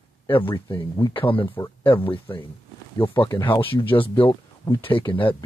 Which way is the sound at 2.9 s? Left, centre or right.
Centre.